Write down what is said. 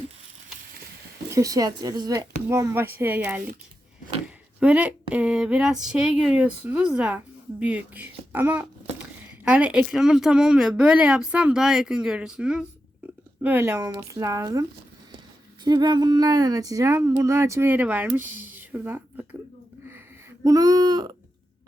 Köşeye atıyoruz ve bomba şeye geldik. Böyle biraz şey görüyorsunuz da büyük. Ama yani ekranım tam olmuyor. Böyle yapsam daha yakın görürsünüz. Böyle olması lazım. Şimdi ben bunu nereden açacağım? Burada açma yeri varmış. Şurada bakın. Bunu.